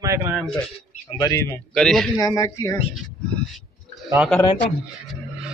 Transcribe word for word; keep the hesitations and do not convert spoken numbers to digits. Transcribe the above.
Mic ना हम पे, हम गरीब हैं। गरीब। क्या कर रहे हैं तुम?